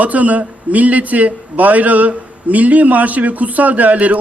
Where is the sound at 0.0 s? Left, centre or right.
Right.